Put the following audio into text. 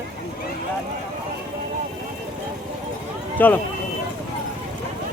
চলো।